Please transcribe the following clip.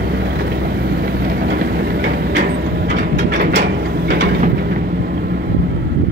(no speech)